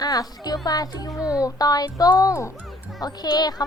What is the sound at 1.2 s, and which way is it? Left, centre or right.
Speech, centre.